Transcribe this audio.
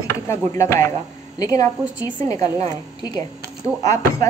कितना good luck आएगा, लेकिन आपको उस चीज़ से निकलना है, ठीक है। तो आपके पास।